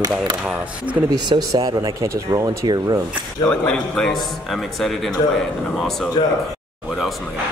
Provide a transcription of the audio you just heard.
Move out of the house. It's going to be so sad when I can't just roll into your room. I like my new place. I'm excited in a way, and then I'm also like, what else am I going to